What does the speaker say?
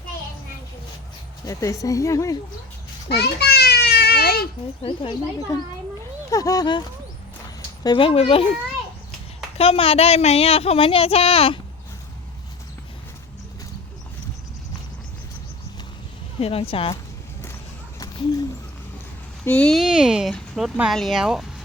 เดี๋ยวตื่นใส่ยังไม่ ถอย ถอยถอยถอยไปก่อน ไปเบิ้งไปเบิ้ง เข้ามาได้ไหมอ่ะ เข้ามาเนี่ยจ้า พี่น้องจ๋า นี่ รถมาแล้ว